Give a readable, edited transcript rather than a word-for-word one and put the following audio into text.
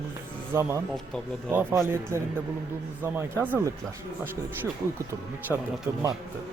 Zaman, Alt tabla doğa faaliyetlerinde bulunduğumuz zamanki hazırlıklar. Başka da bir şey yok. Uyku tulumu, çadırdı, mattı.